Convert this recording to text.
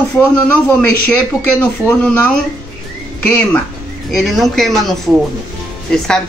No forno eu não vou mexer, porque no forno não queima. Ele não queima no forno. Você sabe.